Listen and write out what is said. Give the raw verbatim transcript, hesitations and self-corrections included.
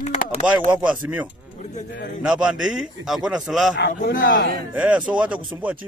Ambayo wako Azimio. Na pande hii hakuna silaha. Eh, so wacha kusumbua chief.